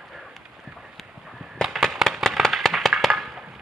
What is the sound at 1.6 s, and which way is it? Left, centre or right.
Fireworks, centre.